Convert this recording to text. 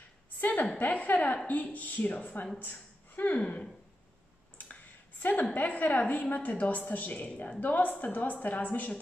Sedam pehara i Hierofant. Sedam pehara, vi imate dosta želja, dosta, dosta razmišljate.